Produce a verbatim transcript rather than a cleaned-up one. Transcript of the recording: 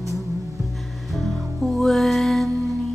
When